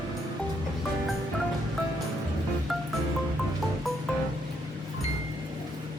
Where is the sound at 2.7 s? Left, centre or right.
Centre.